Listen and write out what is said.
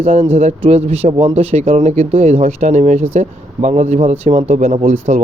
জানেন যে tourist visa বন্ধ, সেই কারণে কিন্তু এই ধসটা নেমে এসেছে বাংলাদেশ ভারত সীমান্ত বেনাপোল স্থল।